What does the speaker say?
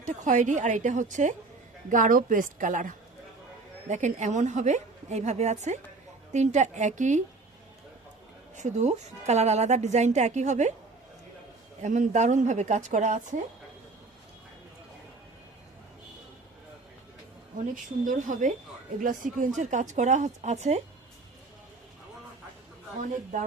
একটা খয়েরি, আর এটা হচ্ছে গাঢ় পেস্ট কালার। দেখেন এমন হবে, এইভাবে আছে। তিনটা একই, শুধু কালার আলাদা, ডিজাইনটা একই হবে। এমন দারুণভাবে কাজ করা আছে, অনেক সুন্দর হবে। এগুলো সিকোয়েন্সের কাজ করা আছে, অনেক দারুণ।